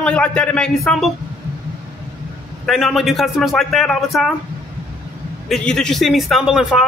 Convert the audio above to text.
Like that, it made me stumble? They normally do customers like that all the time? Did you see me stumble and fall?